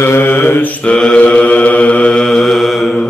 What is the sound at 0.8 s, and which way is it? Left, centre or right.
Mantra, centre.